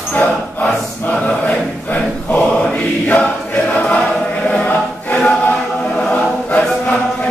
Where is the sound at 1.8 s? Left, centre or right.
Left.